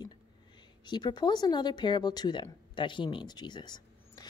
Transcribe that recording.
He proposed another parable to them, that he means Jesus.